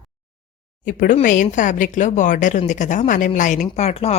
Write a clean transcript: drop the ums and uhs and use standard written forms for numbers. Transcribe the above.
ఇప్పుడు మెయిన్ ఫ్యాబ్రిక్లో బార్డర్ ఉంది కదా, మనం లైనింగ్ పార్ట్లో.